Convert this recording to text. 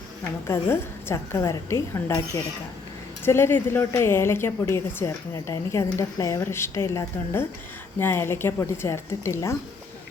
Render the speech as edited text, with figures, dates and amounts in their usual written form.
നമുക്കത് ചക്ക വരട്ടി ഉണ്ടാക്കിയെടുക്കാം. ചിലർ ഇതിലോട്ട് ഏലക്ക പൊടിയൊക്കെ ചേർക്കും കേട്ടോ. എനിക്കതിന്റെ ഫ്ലേവർ ഇഷ്ടമില്ലാത്തതുകൊണ്ട് ഞാൻ ഏലക്ക പൊടി ചേർത്തിട്ടില്ല.